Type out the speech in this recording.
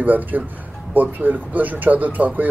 که با تو هلیکوپترشون چند تا تانک‌های.